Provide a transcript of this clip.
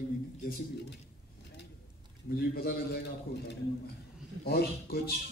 महीने जैसे भी होगा, मुझे भी पता लग जाएगा, आपको बता दूंगा मैं। और कुछ?